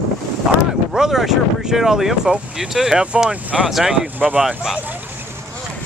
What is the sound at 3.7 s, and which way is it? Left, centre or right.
Speech, centre.